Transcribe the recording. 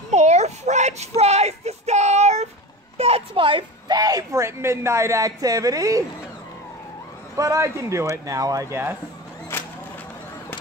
More French fries to starve! That's my favorite midnight activity! But I can do it now, I guess.